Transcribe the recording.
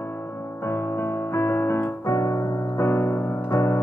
(no speech)